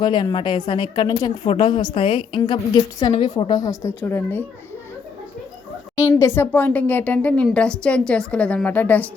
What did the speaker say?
అనమాట వేసాను. ఇక్కడ నుంచి ఇంకా ఫొటోస్ వస్తాయి, ఇంకా గిఫ్ట్స్ అనేవి ఫొటోస్ వస్తాయి చూడండి. నేను డిసప్పాయింటింగ్ ఏంటంటే నేను డ్రెస్ చేంజ్ చేసుకోలేదన్నమాట. డ్రెస్.